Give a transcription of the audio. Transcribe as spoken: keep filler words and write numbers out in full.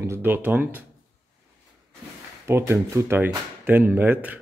Dotąd. Potem tutaj ten metr.